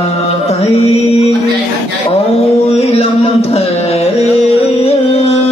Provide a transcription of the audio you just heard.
Tây. Ôi lâm thể.